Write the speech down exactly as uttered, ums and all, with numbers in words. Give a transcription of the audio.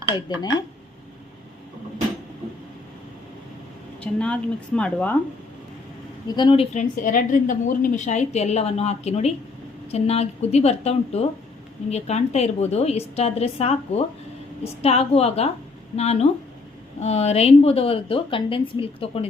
ಇದ್ದೇನೆ. ಚೆನ್ನಾಗಿ ಮಿಕ್ಸ್ ಮಾಡುವ. ಈಗ ನೋಡಿ ಫ್ರೆಂಡ್ಸ್, ಎರಡರಿಂದ ಮೂರು ನಿಮಿಷ ಆಯಿತು ಎಲ್ಲವನ್ನು ಹಾಕಿ. ನೋಡಿ, ಚೆನ್ನಾಗಿ ಕುದಿ ಬರ್ತಾ ಉಂಟು, ನಿಮಗೆ ಕಾಣ್ತಾ ಇರ್ಬೋದು. ಇಷ್ಟಾದರೆ ಸಾಕು. ಇಷ್ಟಾಗುವಾಗ ನಾನು ರೈನ್ಬೋದವರದ್ದು ಕಂಡೆನ್ಸ್ ಮಿಲ್ಕ್ ತೊಗೊಂಡಿದ್ದೇನೆ.